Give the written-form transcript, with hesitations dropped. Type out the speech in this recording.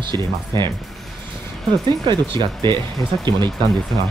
しれません。ただ前回と違って、さっきもね言ったんですが、